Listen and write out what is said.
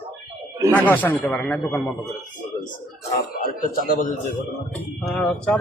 টাকা পয়সা নিতে পারে না, দোকান বন্ধ করে দিয়েছে। আর আরেকটা চাঁদাবাজির যে ঘটনা।